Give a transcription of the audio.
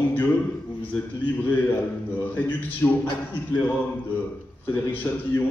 Gueule, vous vous êtes livré à une reductio ad Hitlerum de Frédéric Chatillon.